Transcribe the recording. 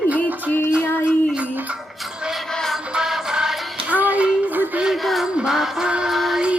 येची आई, आई उदे ग अंबाबाई.